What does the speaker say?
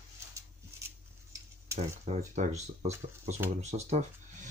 Так, давайте также посмотрим состав.